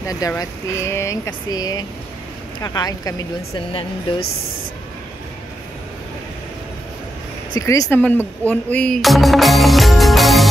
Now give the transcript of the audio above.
Na darating kasi kakain kami doon sa Nando's. Si Chris naman mag-on. Uy.